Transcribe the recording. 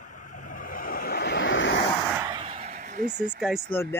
At least this guy slowed down.